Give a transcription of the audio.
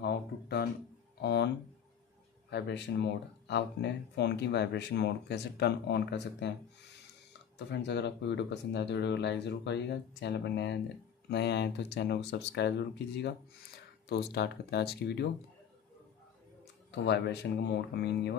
How to turn on vibration mode. आप अपने phone की वाइब्रेशन मोड कैसे टर्न ऑन कर सकते हैं। तो फ्रेंड्स, अगर आपको वीडियो पसंद आए तो वीडियो को लाइक ज़रूर करिएगा, चैनल पर नए आए तो चैनल को सब्सक्राइब ज़रूर कीजिएगा। तो स्टार्ट करते हैं आज की वीडियो। तो वाइब्रेशन का मोड का मीन ये।